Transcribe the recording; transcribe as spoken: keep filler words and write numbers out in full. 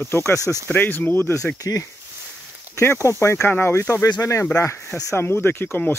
Eu tô com essas três mudas aqui. Quem acompanha o canal aí talvez vai lembrar. Essa muda aqui que eu mostrei.